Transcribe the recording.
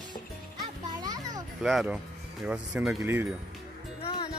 Ah, parado. Claro, y vas haciendo equilibrio. No, no.